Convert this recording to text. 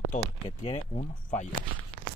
Motor que tiene un fallo.